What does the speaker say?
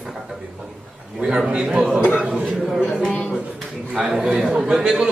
Sa katabi mo. We are people of good. Hallelujah. When people